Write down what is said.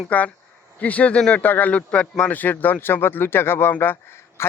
অহংকার, কিসের জন্য টাকা লুটপাট, মানুষের ধন সম্পদ লুটে খাবো আমরা?